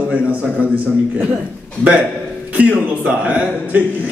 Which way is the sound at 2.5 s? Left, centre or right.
Right.